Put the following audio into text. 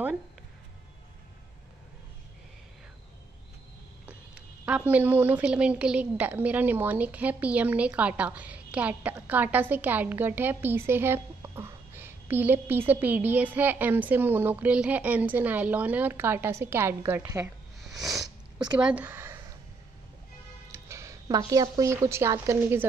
आप मोनोफिलामेंट के लिए मेरा निमोनिक है PM ने काटा, काटा से कैटगट है, पी से है पीले, पी से PDS है, एम से मोनोक्रिल है, एन से नायलॉन है और काटा से कैटगट है। उसके बाद बाकी आपको ये कुछ याद करने की।